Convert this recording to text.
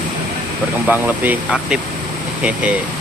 Berkembang lebih aktif. Hehe.